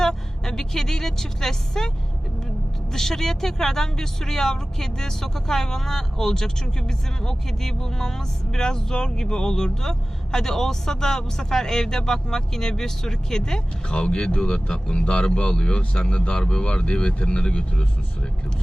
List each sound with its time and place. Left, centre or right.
0.0 s a woman's voice: centre
2.9 s speech: centre
13.9 s speech: left